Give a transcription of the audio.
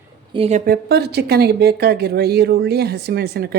ಈಗ ಪೆಪ್ಪರ್ ಚಿಕನಿಗೆ ಬೇಕಾಗಿರುವ ಈರುಳ್ಳಿ, ಹಸಿಮೆಣಸಿನಕಾಯಿ.